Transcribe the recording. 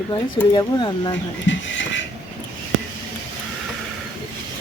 এবারে চলে যাব রান্নাঘরে।